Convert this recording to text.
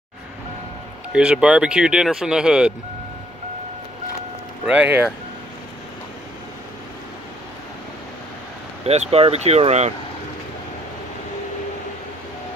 Here's a barbecue dinner from the hood. Right here. Best barbecue around.